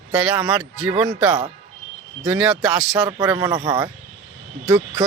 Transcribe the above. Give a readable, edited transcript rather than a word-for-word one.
তাহলে আমার জীবনটা দুনিয়াতে আসার পরে মনে হয় দুঃখ।